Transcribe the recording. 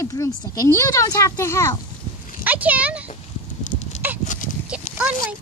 Broomstick, and you don't have to help. I can. Get on my